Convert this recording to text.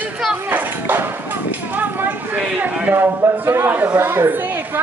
No, let's get it on the record.